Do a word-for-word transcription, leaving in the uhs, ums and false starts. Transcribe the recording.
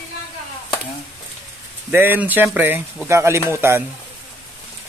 Then, syempre, huwag kakalimutan.